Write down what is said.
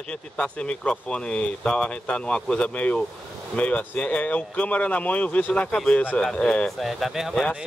A gente tá sem microfone e tal, a gente tá numa coisa meio assim, é um câmera na mão e um vício na cabeça. É da mesma maneira.